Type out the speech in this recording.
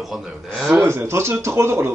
わかんないよね。すごいですね。途中ところどころ。